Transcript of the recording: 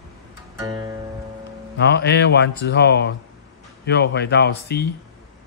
然后 A 完之后，又回到 C。